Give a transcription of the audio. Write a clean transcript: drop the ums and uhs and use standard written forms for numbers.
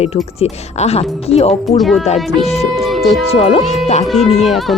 ঢুকছে। আহা, কি অপূর্ব তার দৃশ্য। তো চলো তাকে নিয়ে এখন।